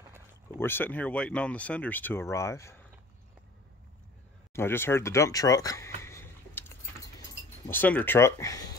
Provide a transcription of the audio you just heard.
But we're sitting here waiting on the cinders to arrive. I just heard the dump truck, my cinder truck.